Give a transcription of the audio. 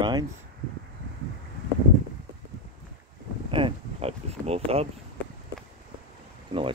Rains. And hope for some more subs. Can always.